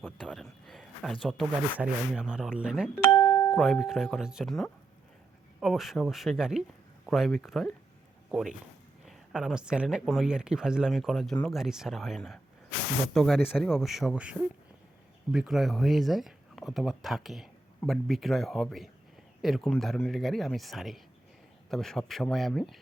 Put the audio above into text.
করতে পারেন। আর যত গাড়ি ছাড়ি আমি আমার অনলাইনে ক্রয় বিক্রয় করার জন্য অবশ্যই অবশ্যই গাড়ি ক্রয় বিক্রয় করি। আর আমার চ্যানেলে কোনো ইয়ার্কি ফাজলামি করার জন্য গাড়ি ছাড়া হয় না। যত গাড়ি ছাড়ি অবশ্যই অবশ্যই বিক্রয় হয়ে যায় অথবা থাকে, বাট বিক্রয় হবে এরকম ধরনের গাড়ি আমি ছাড়ি। তবে সব সময় আমি।